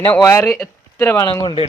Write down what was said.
പിന്നെ വയറ് എത്ര വേണം കൊണ്ട്.